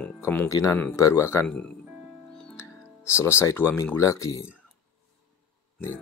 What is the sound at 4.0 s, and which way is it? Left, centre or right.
Speech, left.